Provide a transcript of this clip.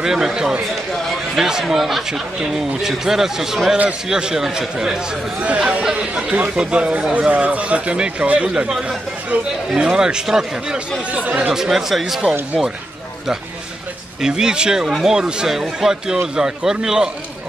Vrijeme to, bili smo u četverac, osmerac i još jedan četverac. Tu kod ovoga svetionika od Uljanika mi je onaj štroker od osmerca ispao u more. Da. I viče, u moru se uhvatio za kormilo.